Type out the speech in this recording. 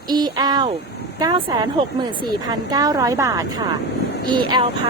EL 964,900 บาทค่ะ EL.